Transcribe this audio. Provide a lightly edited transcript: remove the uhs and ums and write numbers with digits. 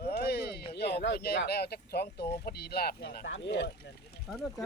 เฮ้ย เอาตัวใหญ่แล้วจักสองตัวพอดีลาบนี่นะ สามตัว เอาเนาะ